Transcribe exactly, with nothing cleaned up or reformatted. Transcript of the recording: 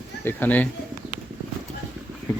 এখানে।